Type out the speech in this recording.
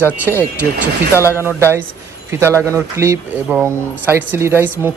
যাচ্ছে। একটি হচ্ছে ফিতা লাগানোর ডাইস, ফিতা লাগানোর ক্লিপ এবং সাইড সিলি ডাইস, মুখ।